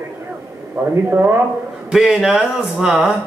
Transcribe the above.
Permiso. Penas.